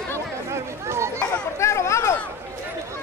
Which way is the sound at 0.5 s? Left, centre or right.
Right.